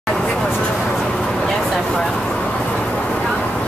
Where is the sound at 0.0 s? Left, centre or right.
Centre.